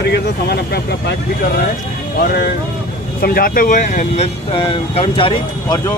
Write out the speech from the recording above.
तरीके से सामान अपना अपना पैक भी कर रहे हैं और समझाते हुए कर्मचारी और जो।